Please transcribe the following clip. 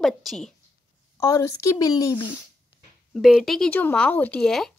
बच्ची और उसकी बिल्ली भी। बेटे की जो माँ होती है।